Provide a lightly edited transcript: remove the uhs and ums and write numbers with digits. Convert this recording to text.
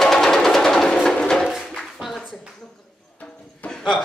Молодцы.